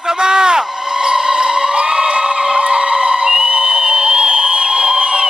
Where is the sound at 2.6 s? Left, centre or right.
Right.